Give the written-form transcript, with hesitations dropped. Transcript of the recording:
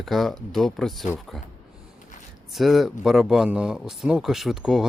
Така допрацьовка. Це барабанна установка швидкого.